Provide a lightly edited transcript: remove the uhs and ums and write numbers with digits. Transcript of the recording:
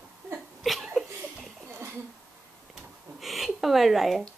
Come on, Raya.